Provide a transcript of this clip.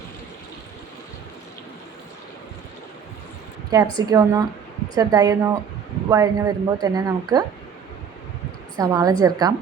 Capsicum ഒന്ന് ചെറുതായി ഒന്ന് വഴഞ്ഞ് വരുമ്പോൾ തന്നെ നമുക്ക് സവാള ചേർക്കാം.